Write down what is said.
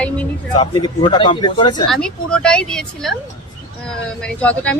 Minute. আপনি কি পুরোটা কমপ্লিট করেছেন? আমি পুরোটাই দিয়েছিলাম, মানে যতটা আমি।